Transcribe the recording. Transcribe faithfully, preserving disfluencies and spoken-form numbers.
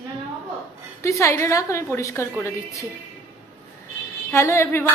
তুই সাইডে রাখ, আমি পরিষ্কার করে দিচ্ছি। Hello everyone.